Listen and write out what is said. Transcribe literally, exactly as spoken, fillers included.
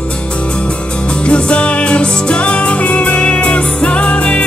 'Cause I'm stumbling, starting.